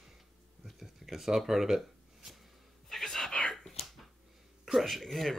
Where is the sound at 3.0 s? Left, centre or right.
Centre.